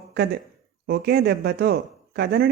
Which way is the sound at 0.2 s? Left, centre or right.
Right.